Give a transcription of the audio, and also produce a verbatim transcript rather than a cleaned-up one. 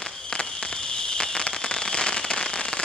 (no speech)